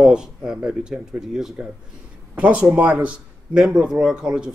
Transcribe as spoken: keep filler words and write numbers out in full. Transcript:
Was uh, maybe ten, twenty years ago. Plus or minus member of the Royal College of